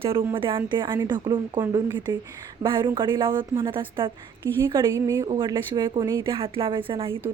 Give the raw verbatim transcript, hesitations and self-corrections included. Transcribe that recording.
रूममध्ये आणते आणि ढकलून कोंडून घेते. बाहेरून कडी लावत म्हणत असतात की ही कडी मी उघडल्याशिवाय कोणी इथे हात लावायचा नाही. तू.